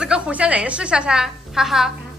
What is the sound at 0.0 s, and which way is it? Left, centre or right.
A woman's voice, centre.